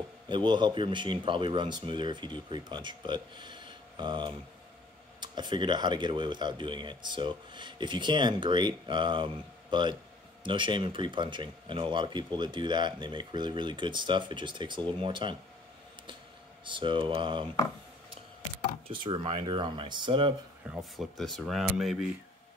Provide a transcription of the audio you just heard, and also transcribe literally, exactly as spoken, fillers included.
It will help your machine probably run smoother if you do pre-punch, but um, I figured out how to get away without doing it. So if you can, great, um, but no shame in pre-punching. I know a lot of people that do that and they make really, really good stuff. It just takes a little more time. So um, just a reminder on my setup. Here, I'll flip this around maybe.